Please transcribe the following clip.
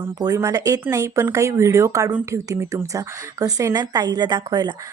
पोळी मला येत नाही, पण काही व्हिडिओ काढून ठेवते मी तुमचा, कसं आहे ना, ताईला दाखवायला.